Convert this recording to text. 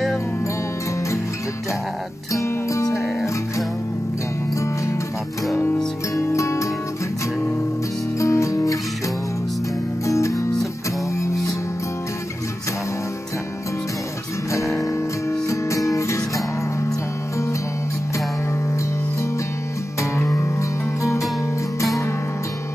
Evermore. The dire times have come and gone. My brother's here with the test. Show us now some comfort soon, and these hard times must pass. These hard times must pass.